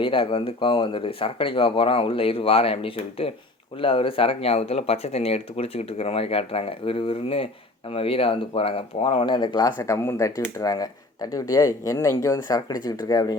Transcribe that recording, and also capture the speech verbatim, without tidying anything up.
வீராவுக்கு வந்து கோவம் வந்துடுது. சரக்கு அடிக்க போகிறான், உள்ளே இரு வாரேன் அப்படின்னு சொல்லிட்டு உள்ளே அவர் சரக்கு ஞாபகத்தில் பச்சை தண்ணி எடுத்து குடிச்சிக்கிட்டு இருக்கிற மாதிரி காட்டுறாங்க. விறுவிறுன்னு நம்ம வீரா வந்து போகிறாங்க. போன உடனே அந்த கிளாஸை டம்முன்னு தட்டி விட்டுறாங்க. தட்டி விட்டு, ஏய் என்ன இங்கே வந்து சரக்கு அடிச்சுக்கிட்டு இருக்க அப்படின்னு.